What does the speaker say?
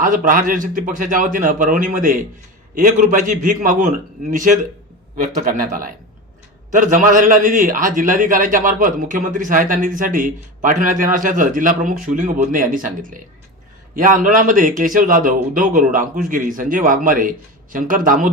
आज प्रहार जनशक्ती पक्षाच्या वतीनं परभणीमध्ये 1 रुपयाची भीक मागून निषेध व्यक्त करण्यात आला आहे. तर जमा झालेला निधी हा जिल्हाधिकाऱ्यांच्या मार्फत मुख्यमंत्री सहायता निधीसाठी पाठवण्यात येणार असल्याचं जिल्हाप्रमुख शिवलिंग बोधने यांनी सांगितले. या आंदोलनामध्ये केशव जाधव, उद्धव गरुड, अंकुश गिरी, संजय वाघमारे, शंकर दामोदर.